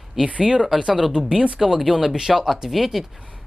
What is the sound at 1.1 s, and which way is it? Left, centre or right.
Speech, right.